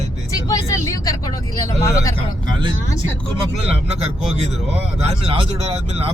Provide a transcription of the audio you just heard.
ಚಿಕ್ಕ ವಯಸ್ಸಲ್ಲಿ ನೀವು ಕರ್ಕೊಂಡು ಹೋಗಿಲ್ಲ, ಮಾವ ಕರ್ಕೊಂಡು. ಕಾಲೇಜ್ ಚಿಕ್ಕ ಮಕ್ಳು ನಮ್ಮನ್ನ ಕರ್ಕೊ ಹೋಗಿದ್ರು. ಅದಾದ್ಮೇಲೆ ನಾವು ದೊಡ್ಡವರಾದ್ಮೇಲೆ ನಾವು.